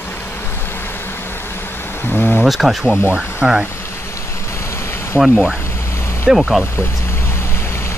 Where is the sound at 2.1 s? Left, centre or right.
Left.